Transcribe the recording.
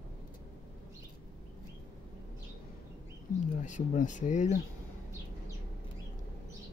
A sobrancelha.